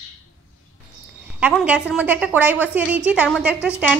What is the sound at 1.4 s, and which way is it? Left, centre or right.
A woman's voice, centre.